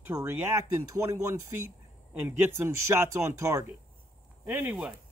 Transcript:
to react in 21 feet and get some shots on target. Anyway,